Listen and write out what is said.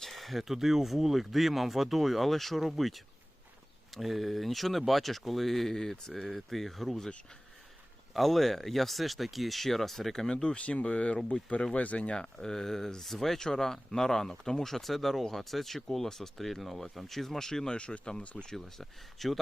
Туди у вулик димом, водою, але що робити? Нічого не бачиш, коли ти їх грузиш. Але я все ж таки ще раз рекомендую всім робити перевезення з вечора на ранок, тому що це дорога, це чи колесо стрільнуло, там, чи з машиною щось там не случилося, чи.